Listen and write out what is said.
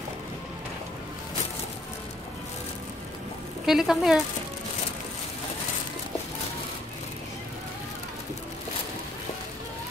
Kelly, come here.